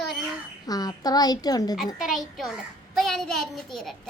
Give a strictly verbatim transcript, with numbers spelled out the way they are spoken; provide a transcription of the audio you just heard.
ആ, അത്ര ഐറ്റം ഉണ്ട് ഇന്ന്. അത്ര ഐറ്റം ഉണ്ട്. ഇപ്പൊ ഞാനിത് അരിഞ്ഞ് തീരട്ടെ.